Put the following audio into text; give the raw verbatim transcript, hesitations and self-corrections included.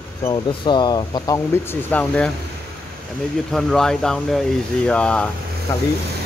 So this uh, Patong Beach is down there, and if you turn right down there is the uh, Kali.